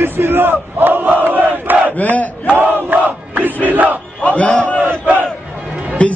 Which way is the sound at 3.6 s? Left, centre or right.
Right.